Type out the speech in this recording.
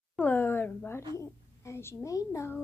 Hello everybody, as you may know,